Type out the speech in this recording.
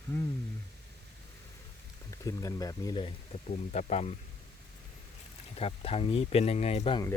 มันขึ้นกันแบบนี้เลยตะปุ่มตะปำ นะครับทางนี้เป็นยังไงบ้างเดี๋ยว